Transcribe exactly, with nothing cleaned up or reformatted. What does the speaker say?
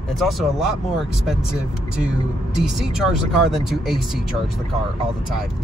It's also a lot more expensive to D C charge the car than to A C charge the car all the time.